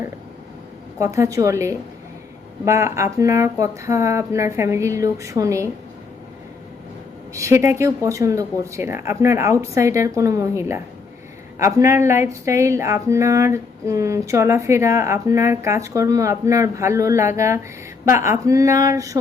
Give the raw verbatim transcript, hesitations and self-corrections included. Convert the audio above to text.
কথা চলে বা আপনার কথা আপনার ফ্যামিলির লোক শোনে, সেটা কেউ পছন্দ করছে না। আপনার আউটসাইডার কোনো মহিলা, আপনার লাইফস্টাইল, আপনার চলাফেরা, আপনার কাজকর্ম, আপনার ভালো লাগা বা আপনার।